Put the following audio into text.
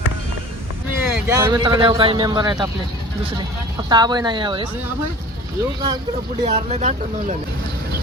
तर मित्रांनो, काही मेंबर आहेत आपले दुसरे, फक्त आबय नाही यावेळेस. येऊ का पुढे? यार, लय दाट.